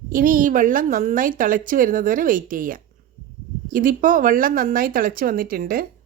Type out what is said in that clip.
ഇനി ഈ വെള്ളം നന്നായി തിളച്ച് വരുന്നത് വരെ വെയിറ്റ് ചെയ്യാം. ഇതിപ്പോൾ വെള്ളം നന്നായി തിളച്ച് വന്നിട്ടുണ്ട്.